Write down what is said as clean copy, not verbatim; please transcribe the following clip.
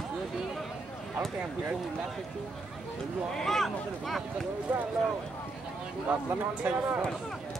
I don't think I'm good. Well, let me tell you first.